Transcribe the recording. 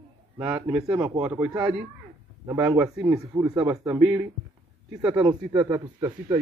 Na nimesema kwa watakaohitaji namba yangu ya simu ni 0762 956 366.